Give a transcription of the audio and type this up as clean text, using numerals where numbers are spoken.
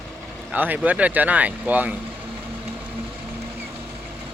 เอาให้เบิดเด้อเจ้านายกองนี่